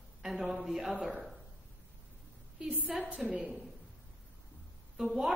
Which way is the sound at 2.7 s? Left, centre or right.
Right.